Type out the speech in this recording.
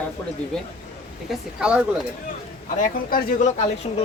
করে দিবে, ঠিক আছে? কালারগুলো দেখেন। আর এখনকার যেগুলো কালেকশনগুলো।